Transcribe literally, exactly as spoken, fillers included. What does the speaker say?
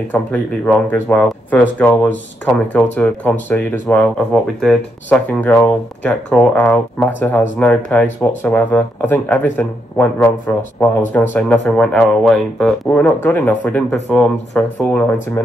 Completely wrong as well. First goal was comical to concede as well of what we did. Second goal, get caught out. Mata has no pace whatsoever. I think everything went wrong for us. Well, I was going to say nothing went our way, but we were not good enough. We didn't perform for a full ninety minutes.